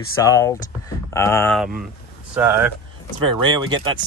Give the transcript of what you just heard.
Sold. So it's very rare we get that.